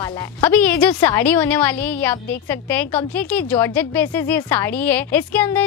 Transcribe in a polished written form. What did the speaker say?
वाला है। अभी ये जो साड़ी होने वाली है ये आप देख सकते हैं completely georgette basis ये साड़ी है। इसके अंदर।